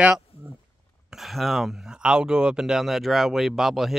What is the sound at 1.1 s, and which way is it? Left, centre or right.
Speech, centre.